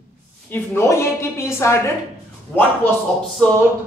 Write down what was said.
If no ATP is added, what was observed?